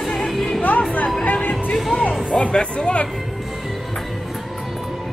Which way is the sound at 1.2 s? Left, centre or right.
Left.